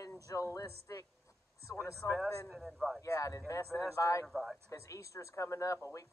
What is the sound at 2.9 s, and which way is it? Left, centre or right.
Speech, left.